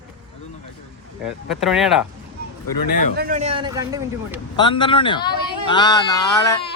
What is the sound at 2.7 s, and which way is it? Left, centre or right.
Speech, left.